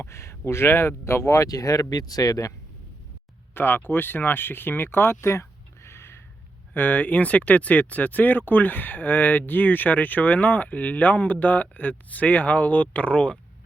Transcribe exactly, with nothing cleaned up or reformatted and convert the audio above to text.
вже давати гербіциди. Так, ось і наші хімікати. Е, Інсектицид — це циркуль, е, діюча речовина лямбда цигалотрон.